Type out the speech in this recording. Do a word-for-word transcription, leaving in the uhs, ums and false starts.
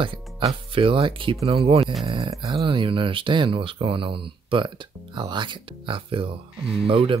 Like it. I feel like keeping on going. Uh, I don't even understand what's going on, but I like it. I feel motivated.